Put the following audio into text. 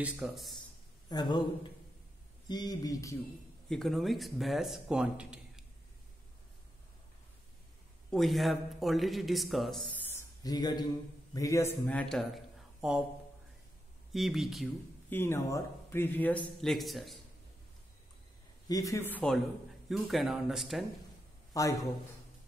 Discuss about EBQ, Economics Base Quantity. We have already discussed regarding various matter of EBQ in our previous lectures. If you follow, you can understand, I hope.